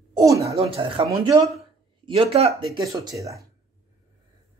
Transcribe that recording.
Una loncha de jamón york y otra de queso cheddar.